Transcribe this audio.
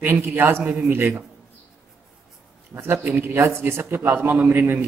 Pancreas में भी मिलेगा, मतलब पेनक्रियाज ये सब के प्लाज्मा मेम्ब्रेन में।